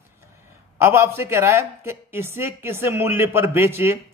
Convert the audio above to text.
अब आपसे कह रहा है कि इसे किस मूल्य पर बेचे।